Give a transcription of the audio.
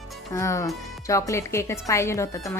Chocolate केकच पाहिजे होता, तर मग.